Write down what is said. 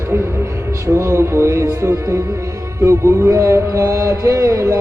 সময় স্রোতে তবু একা যে।